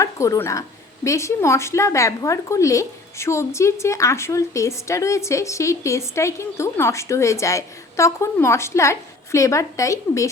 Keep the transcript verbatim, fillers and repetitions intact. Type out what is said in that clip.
করো না। বেশি মশলা ব্যবহার করলে সবজির যে আসল টেস্টটা রয়েছে সেই টেস্টটাই কিন্তু নষ্ট হয়ে যায়, তখন মশলার ফ্লেভারটাই বেশি।